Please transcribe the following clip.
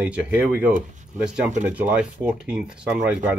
Nature. Here we go. Let's jump into July 14th Sunrise Garden.